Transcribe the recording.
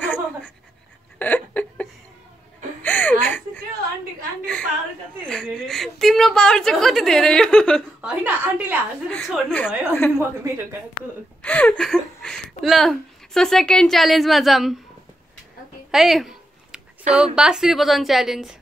हाँस्यो aunty, आन्टीको power कति धेरै रहेछ। तिम्रो पावर चाहिँ कति धेरै हो? होइन, आन्टीले हाँसेर छोड्नु भयो अनि म मेरो गएको। ल, सो सेकेन्ड च्यालेन्जमा जाऊँ है। सो बाँसुरी बजाउने च्यालेन्ज।